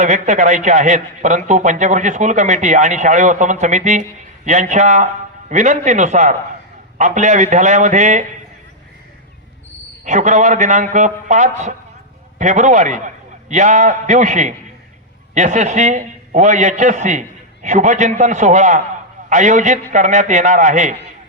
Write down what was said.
व्यक्त करायचे आहेत, परंतु पंचक्रोशी स्कूल कमिटी आणि शाळा व्यवस्थापन समिती यांच्या विनंतीनुसार आपल्या विद्यालयामध्ये शुक्रवार दिनांक 5 फेब्रुवारी या दिवशी SSC व HSC शुभचिंतन सोहळा आयोजित करण्यात येणार आहे.